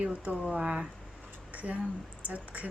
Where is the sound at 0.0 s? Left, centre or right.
Right.